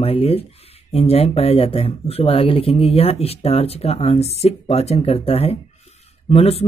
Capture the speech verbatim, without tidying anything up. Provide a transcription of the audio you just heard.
Amylase enzyme पाया जाता है। उसके बाद आगे लिखेंगे, यह स्टार्च का आंशिक पाचन करता है। मनुष्य।